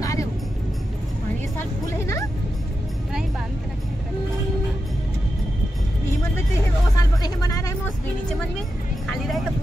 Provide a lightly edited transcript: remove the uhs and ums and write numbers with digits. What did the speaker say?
अरे पानी ये साल फूल है ना? नहीं, बांध के रखे। यही मन में तो वो साल ये बना रहे मौसमी नीचे मन में खाली रहे तो।